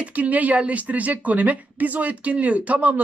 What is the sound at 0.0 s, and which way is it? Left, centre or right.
Speech, right.